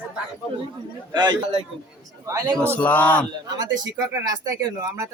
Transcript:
আসসালাম। আমাদের শিক্ষকরা রাস্তায় কেন? আমরা।